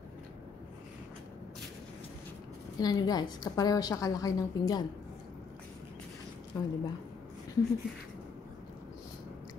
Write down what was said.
Tingnan nyo guys, kapareho siya kalaki ng pinggan. Oh, diba?